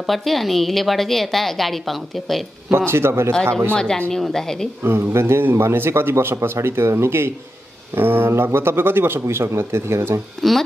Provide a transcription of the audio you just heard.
पर्थ्यो अनि हिलेबाट चाहिँ यता गाडी पाउँथ्यो पहिले। पछि तपाईँले थाहा म जान्ने हुँदाखेरि भनेपछि कति वर्ष पछाडि त्यो निकै लगभग तपाईँ कति वर्ष पुगिसक्नु त्यतिखेर चाहिँ? म?